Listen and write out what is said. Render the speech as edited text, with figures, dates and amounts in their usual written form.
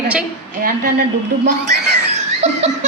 చెయ్. ఏంటంటే dub dub.